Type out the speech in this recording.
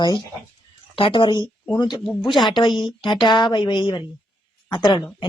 By. Tata പറയി. ഊണു ബുബ്ബു Tata bye, tata bye bye പറയും. അത്രേ ഉള്ളൂ.